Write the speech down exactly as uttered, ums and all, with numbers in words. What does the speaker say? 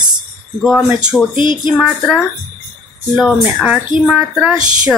गौ में छोटी ई की मात्रा, ल में आ की मात्रा, श।